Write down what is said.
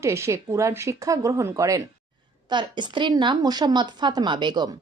সে কুরআন শিক্ষা গ্রহণ করেন। তার স্ত্রীর নাম মোসাম্মদ ফাতেমা বেগম।